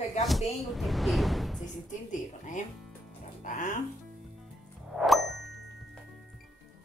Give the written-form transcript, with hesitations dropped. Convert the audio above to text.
Pegar bem o tempero, vocês entenderam, né? Bora lá.